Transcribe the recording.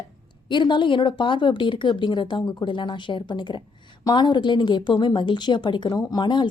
இருந்தாலும் என்னோட பார்வை எப்படி இருக்குது அப்படிங்கிறத தான் உங்கள் கூட எல்லாம் நான் ஷேர் பண்ணிக்கிறேன். மாணவர்களே, நீங்கள் எப்போவுமே மகிழ்ச்சியாக படிக்கணும். மன